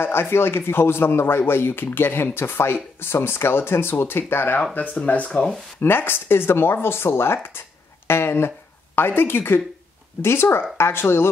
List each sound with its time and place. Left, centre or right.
0.0 s speech: left
5.8 s speech: left